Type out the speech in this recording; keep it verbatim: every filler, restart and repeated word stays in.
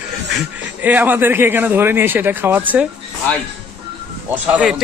এ আমাদেরকে এখানে ধরে নিয়ে সেটা খাওয়াচ্ছে। ভাই অসাধারণ।